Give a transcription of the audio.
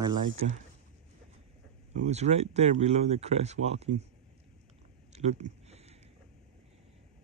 My Leica. It was right there below the crest walking. Look.